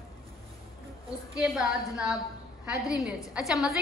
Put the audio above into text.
उसके बाद जनाब हैदरी मिर्च। अच्छा, मज़े।